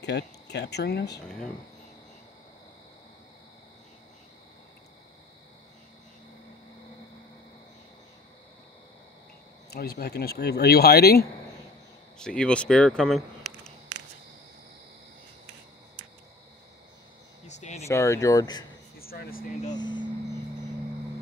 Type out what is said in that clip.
Capturing this? I am. Oh, he's back in his grave. Are you hiding? Is the evil spirit coming? He's standing. Sorry, George. He's trying to stand up.